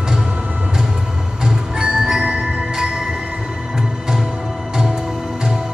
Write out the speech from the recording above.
(no speech)